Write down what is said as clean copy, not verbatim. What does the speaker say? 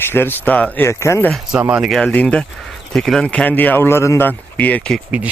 İşleriz daha erken de zamanı geldiğinde Tekila'nın kendi yavrularından bir erkek bir dişi.